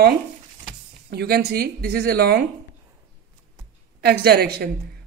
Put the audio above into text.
You can see this is along x direction.